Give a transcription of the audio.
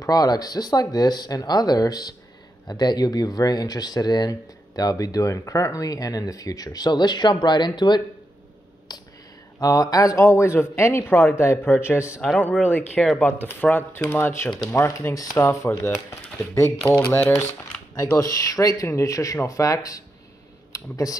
Products just like this and others that you'll be very interested in that I'll be doing currently and in the future. So let's jump right into it. As always with any product that I purchase, I don't really care about the front too much of the marketing stuff or the big bold letters. I go straight to the nutritional facts. We can see